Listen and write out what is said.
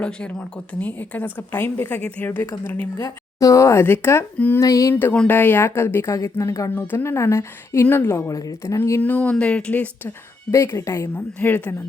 Share ಮಾಡ್ಕೋತೀನಿ, ಯಾಕಂದ್ರೆ ಸ್ವಲ್ಪ ಟೈಮ್ ಬೇಕಾಗೈತೆ ಹೇಳ್ಬೇಕಂದ್ರೆ ನಿಮ್ಗೆ. ಸೊ ಅದಕ್ಕೆ ನಾ ಏನು ತೊಗೊಂಡೆ, ಯಾಕೆ ಅದು ಬೇಕಾಗೈತೆ ನನಗೆ ಅನ್ನೋದನ್ನು ನಾನು ಇನ್ನೊಂದು ವ್ಲಾಗ್ ಒಳಗೆ ಹೇಳ್ತೇನೆ. ನನಗೆ ಇನ್ನೂ ಒಂದು ಅಟ್ಲೀಸ್ಟ್ ಬೇಕು ರೀ ಟೈಮ್, ಹೇಳ್ತೇನೆ.